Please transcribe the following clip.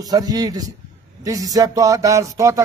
سر جی، ڈی سی صاحب تو دا عرض تو۔